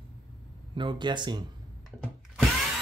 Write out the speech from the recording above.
No guessing.